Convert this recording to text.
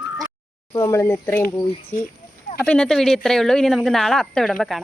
അപ്പോൾ നമ്മളിന്ന് ഇത്രയും പോയിച്ച്. അപ്പോൾ ഇന്നത്തെ വീഡിയോ ഇത്രയേ ഉള്ളൂ. ഇനി നമുക്ക് നാളെ അത്തം ഇടുമ്പോൾ കാണാം.